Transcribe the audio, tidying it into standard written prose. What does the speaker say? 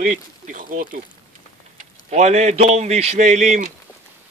ברית יכרותו. אוהלי אדום וישמעאלים.